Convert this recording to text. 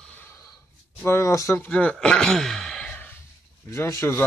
No i następnie wziąłem się za